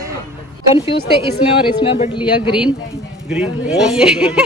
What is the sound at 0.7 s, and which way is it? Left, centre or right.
Speech, centre.